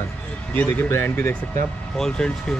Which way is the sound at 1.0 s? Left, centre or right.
Left.